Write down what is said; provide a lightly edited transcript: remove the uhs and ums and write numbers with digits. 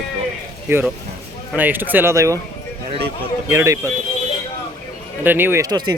ಇವರು. ಅಣ್ಣ, ಎಷ್ಟಕ್ಕೆ ಸೇಲ್ ಆದ ಇವು? 2.20. 2.20. ಅಂದರೆ ನೀವು ಎಷ್ಟು ವರ್ಷದಿಂದ?